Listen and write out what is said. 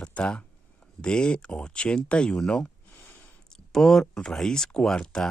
De 81 por raíz cuarta.